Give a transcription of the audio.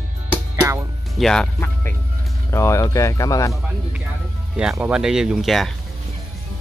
Cao lắm. Dạ. Mắc tiền. Rồi ok, cảm ơn anh. Dạ, qua bên đây dùng trà.